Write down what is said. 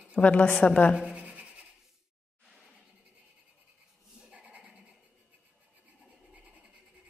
Vedle sebe.